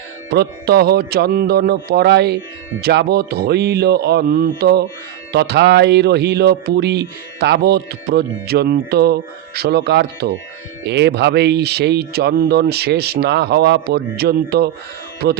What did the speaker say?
প্রত্যহ চন্দন পরায় যাবৎ হইল অন্ত, তথায় রহিল পুরী তাবৎ পর্যন্ত। শ্লোকার্থ, এভাবেই সেই চন্দন শেষ না হওয়া পর্যন্ত।